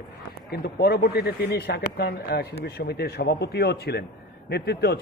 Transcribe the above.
কিন্তু পরবর্তীতে তিনি শাকিব খান শিল্পী সমিতির সভাপতিও ছিলেন, নেতৃত্বেও।